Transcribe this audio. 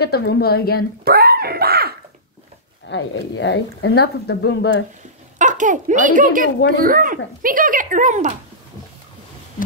Get the Roomba again. Roomba! Ay, ay, ay. Enough of the Boomba. Okay, me go get Roomba. Me go get Roomba.